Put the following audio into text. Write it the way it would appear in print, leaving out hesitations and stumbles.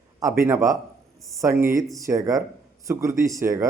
Abhinava, Sangeeth Shekhar, Sukriti Shekhar.